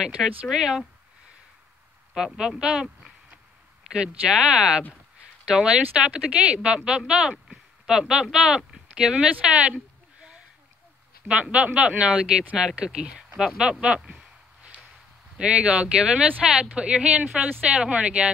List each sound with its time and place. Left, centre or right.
0.0 s speech: centre
2.1 s speech: centre
11.2 s speech: centre
13.4 s a sound: centre
15.3 s speech: centre